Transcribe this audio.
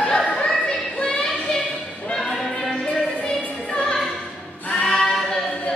Perfect friendship.